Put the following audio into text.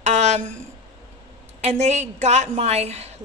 And they got my